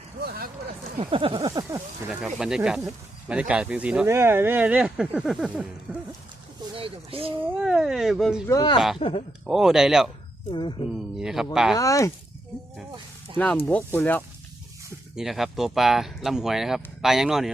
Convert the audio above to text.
นี่แหละครับบรรยากาศเป็นสีเนาะ เนี่ยเนี่ยเนี่ยโอ้ยเบิ่งตัว ปลาโอ้ได้แล้วนี่นะครับปลา น้ำบกกูแล้ว นี่นะครับ ตัวปลาลำหวยนะครับปลายังนอนนี่